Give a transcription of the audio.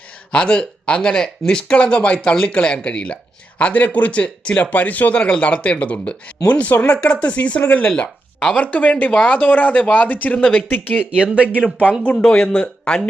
അത് അങ്ങനെ നിഷ്കളങ്കമായി തള്ളിക്കളയാൻ കഴിയില്ല. അതിനെക്കുറിച്ച് ചില പരിശോധനകൾ നടത്തേണ്ടതുണ്ട്. മുൻ സ്വർണ്ണക്കടത്ത് സീസണുകളിലെല്ലാം അവർക്ക് വേണ്ടി വാതോരാതെ വാദിച്ചിരുന്ന വ്യക്തിക്ക് എന്തെങ്കിലും പങ്കുണ്ടോ എന്ന്.